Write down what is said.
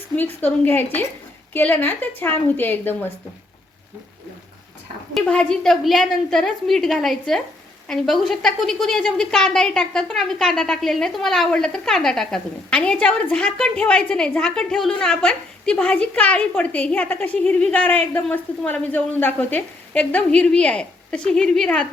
Mix करून घ्यायची. केलं ना तर छान होते एकदम मस्त. ही भाजी दबल्यानंतरच मीठ घालायचं. आणि बघू शकता, कोणी कोणी याच्यामध्ये कांदाही टाकतात, पण आम्ही कांदा टाकलेला नाही. तुम्हाला आवडलं तर कांदा टाका तुम्ही. आणि याच्यावर झाकण ठेवायचं नाही. झाकण ठेवलो ना आपण, ती भाजी काळी पडते. ही आता कशी हिरवीगार आहे एकदम मस्त. तुम्हाला मी जवळून दाखवते. एकदम हिरवी आहे, तशी हिरवी राहत.